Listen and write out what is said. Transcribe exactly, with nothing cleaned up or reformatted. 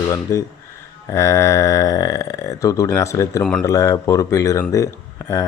வந்து தூத்துக்குடி நாசரேத் திருமண்டல பொறுப்பில் இருந்து.